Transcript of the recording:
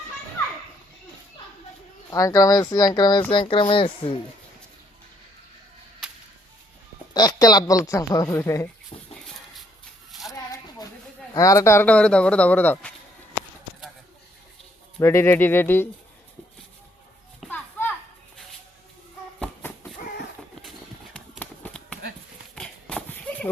Ankara Messi, Ankara Messi, Ankara Messi. এক লাত বলছে। আরেকটা, আরেকটা ভরে দাও, ভরে দাও, ভরে দাও। Ready, ready, ready.